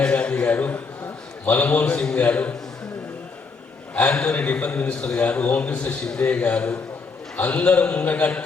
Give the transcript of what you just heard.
గాంధీ గారు, మన్మోహన్ సింగ్ గారు, Antony defence minister గారు, హోమ్ మినిస్టర్ షిండే గారు, అందరూ ముంగట.